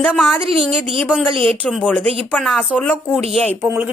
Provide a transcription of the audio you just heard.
இந்த மாதிரி நீங்கள் தீபங்கள் ஏற்றும் பொழுது இப்போ நான் சொல்லக்கூடிய, இப்போ உங்களுக்கு